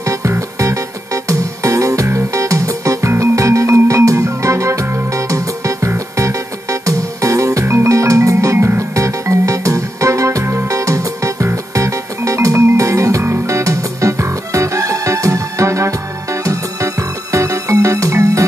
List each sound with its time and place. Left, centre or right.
0.2 s music: right
6.1 s music: right
8.9 s music: right